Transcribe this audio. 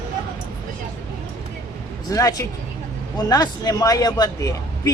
Значить, у нас немає води.